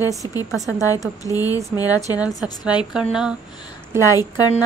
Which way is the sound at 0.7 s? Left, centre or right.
Centre.